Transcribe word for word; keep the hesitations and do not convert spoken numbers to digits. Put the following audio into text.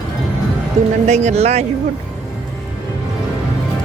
ตูนั้นได้เงินหลายอยู่พุ่น.